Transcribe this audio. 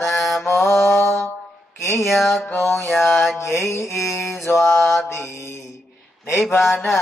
မော ကင်းရာကုန်ရာ ငြိမ်းအေးစွာသည် နိဗ္ဗာန